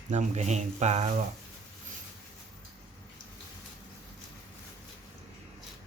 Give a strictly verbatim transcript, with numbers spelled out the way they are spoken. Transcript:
น้ำก็แห้งปลาก็